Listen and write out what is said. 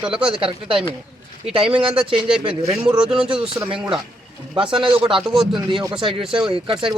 వాళ్ళకు అది correct timing. ఈ టైమింగ్ అంతా చేంజ్ అయిపోయింది. 2-3 రోజుల నుంచి చూస్తున్నాం మేము కూడా. బస్ అనేది ఒకటి అటు పోతుంది, ఒక సైడ్ ఇటు సైడ్, ఇక్కడ సైడ్.